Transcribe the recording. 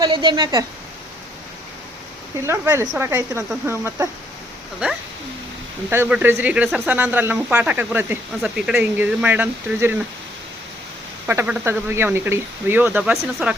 ಇದ್ದೆ ಮ್ಯಾಕ. ಇಲ್ಲಿ ನೋಡಿ ಬೈಲಿ ಸೊರಕ ಐತಿಲ್ಲ ಅಂತ. ಹಾಂ, ಮತ್ತೆ ಅದ ತೆಗೆದ್ಬಿಟ್ಟು ಟ್ರೆಜರಿ ಈ ಕಡೆ ಸರ್ಸನ ಅಂದ್ರೆ ಅಲ್ಲಿ ನಮಗೆ ಪಾಠ ಹಾಕಕ್ಕೆ ಬರತ್ತೆ. ಒಂದು ಸ್ವಲ್ಪ ಈ ಕಡೆ ಹಿಂಗೆ ಇದು ಮಾಡಣ. ಟ್ರೆಜರಿನ ಪಟ ಪಟ ತೆಗೆದು ಹೋಗಿ ಅವ್ನ ಈ ಕಡೆ. ಅಯ್ಯೋ, ದಬಾಸಿನ ಸೊರಕ.